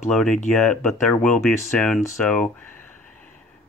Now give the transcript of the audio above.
Uploaded yet, but there will be soon, so.